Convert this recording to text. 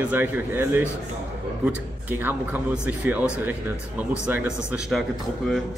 Sage ich euch ehrlich, gut, gegen Hamburg haben wir uns nicht viel ausgerechnet. Man muss sagen, das ist eine starke Truppe.